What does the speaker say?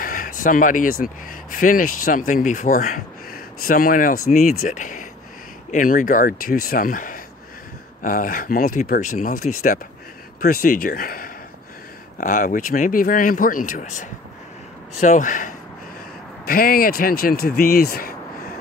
Somebody isn't finished something before someone else needs it in regard to some multi-person, multi-step procedure, which may be very important to us. So paying attention to these